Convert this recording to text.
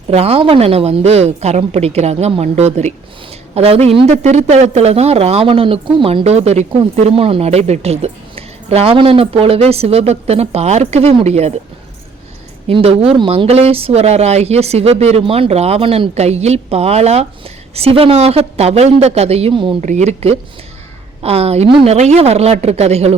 ராவணனை வந்து கரம் பிடிக்கிறாங்க மண்டோதரி. அதாவது இந்த திருத்தலத்தில் தான் ராவணனுக்கும் மண்டோதரிக்கும் திருமணம் நடைபெற்றது. ராவணனை போலவே சிவபக்தனை பார்க்கவே முடியாது. இந்த ஊர் மங்களேஸ்வரராகிய சிவபெருமான் ராவணன் கையில் பாலா சிவனாக தவழ்ந்த கதையும் ஒன்று இருக்கு. இன்னும் நிறைய வரலாற்று கதைகள்.